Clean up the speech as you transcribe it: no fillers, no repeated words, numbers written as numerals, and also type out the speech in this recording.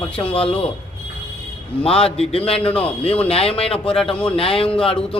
పక్షం వాళ్ళు మా డిమాండ్ను మేము న్యాయమైన పోరాటము న్యాయంగా అడుగుతున్నాం.